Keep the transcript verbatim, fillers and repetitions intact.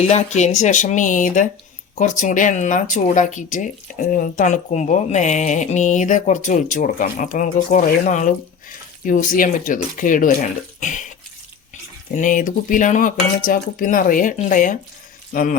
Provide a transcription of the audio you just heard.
ആക്കിയതിന് ശേഷം മീതെ കുറച്ചും കൂടി എണ്ണ ചൂടാക്കിയിട്ട് തണുക്കുമ്പോൾ മേ മീതെ കുറച്ച് ഒഴിച്ചു കൊടുക്കാം. അപ്പോൾ നമുക്ക് കുറേ നാൾ യൂസ് ചെയ്യാൻ പറ്റും, അത് കേട് വരാണ്ട്. പിന്നെ ഏത് കുപ്പിയിലാണോ ആക്കണമെന്ന് വെച്ചാൽ ആ കുപ്പി നിറയെ ഉണ്ടായാൽ നന്നായി.